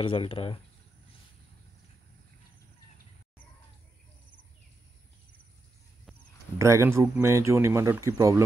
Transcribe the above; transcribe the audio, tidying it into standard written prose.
Result रहा है। Dragon fruit में जो नीमाटोड की प्रॉब्लम